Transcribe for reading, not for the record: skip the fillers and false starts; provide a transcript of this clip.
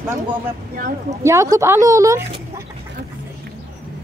Yakup al oğlum.